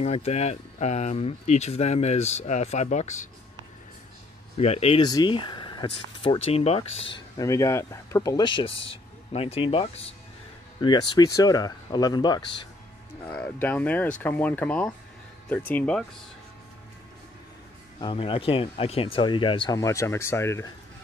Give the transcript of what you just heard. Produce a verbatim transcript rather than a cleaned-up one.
Like that. Um, each of them is uh, five bucks. We got A to Z, that's fourteen bucks. And we got Purplicious, nineteen bucks. And we got Sweet Soda, eleven bucks. Uh, down there is Come One, Come All, thirteen bucks. I mean, I can't, I can't tell you guys how much I'm excited.